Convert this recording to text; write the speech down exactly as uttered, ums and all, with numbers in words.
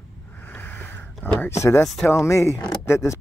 All right, so that's telling me that this